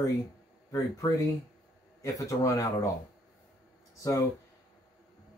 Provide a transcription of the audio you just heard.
Very, very pretty if it's a run out at all. So